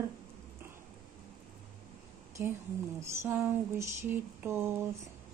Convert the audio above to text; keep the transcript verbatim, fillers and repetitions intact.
¿Qué? Unos sándwichitos.